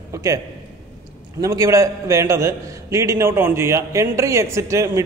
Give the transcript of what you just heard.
Okay, നമുക്കിവിടെ വേണ്ടത് lead in out on ചെയ്യുക, എൻട്രി എക്സിറ്റ്.